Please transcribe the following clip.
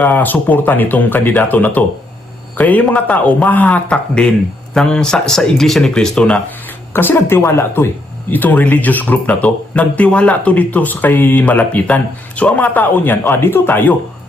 Suporta nitong kandidato na to. Kaya yung mga tao mahatak din sa Iglesia ni Cristo na kasi nagtiwala to eh. Itong religious group na to, nagtiwala to dito sa kay Malapitan. So ang mga tao niyan, dito tayo.